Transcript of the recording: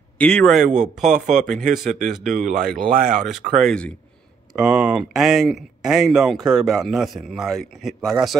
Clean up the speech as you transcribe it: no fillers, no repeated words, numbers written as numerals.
E-Ray will puff up and hiss at this dude like loud. It's crazy. Aang don't care about nothing. Like I say,